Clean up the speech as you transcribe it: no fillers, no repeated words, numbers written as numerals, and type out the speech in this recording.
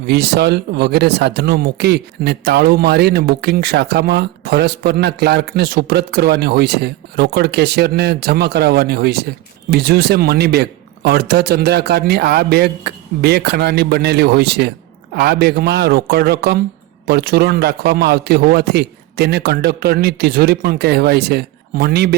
Whistle વગેરે સાધનો મૂકી અને તાળું મારીને બુકિંગ શાખામાં ફરજ પરના ક્લાર્કને સુપ્રત કરવાની હોય છે. રોકડ કેશિયરને જમા કરાવવાની હોય છે. બીજું છે મની બેગ. અર્ધચંદ્રાકારની આ બેગ બે ખાનાની બનેલી હોય છે. આ બેગમાં રોકડ રકમ પરચુરણ રાખવામાં આવતી હોવાથી તેને કંડક્ટરની તિજોરી પણ કહેવાય છે. મની.